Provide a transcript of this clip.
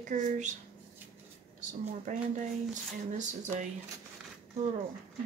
Stickers, some more Band-Aids, and this is a little